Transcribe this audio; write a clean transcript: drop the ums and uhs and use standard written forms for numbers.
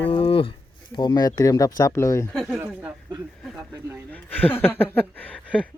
อ พ่อแม่เตรียมรับทรัพย์เลย รับทรัพย์ ทรัพย์แบบไหนเนาะ